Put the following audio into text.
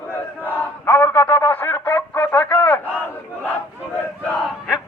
নাগরকাটাবাসীর পক্ষ থেকে।